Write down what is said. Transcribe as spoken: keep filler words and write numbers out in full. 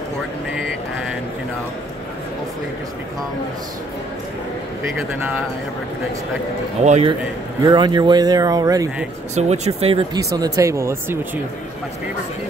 Supporting me, and you know, hopefully it just becomes bigger than I ever could expect it to Oh, well, you're be. you're on your way there already. Thanks. So, what's your favorite piece on the table? Let's see what you. My favorite piece.